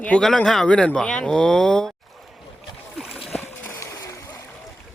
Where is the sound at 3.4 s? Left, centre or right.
Left.